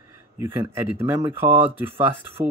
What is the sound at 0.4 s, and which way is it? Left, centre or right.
Speech, centre.